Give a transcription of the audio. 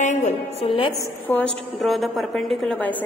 Triangle. So let's first draw the perpendicular bisector.